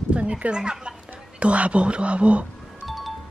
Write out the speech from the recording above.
ตอนนี้กำลัง ตัวโบตัวโบ